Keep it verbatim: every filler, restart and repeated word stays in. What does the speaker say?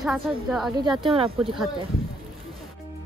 साथ साथ आगे जाते हैं और आपको दिखाते हैं।